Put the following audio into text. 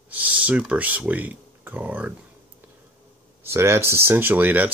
Super sweet card. So that's essentially, that's